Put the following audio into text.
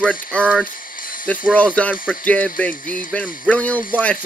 Returns. This world's unforgiving, even brilliant lights.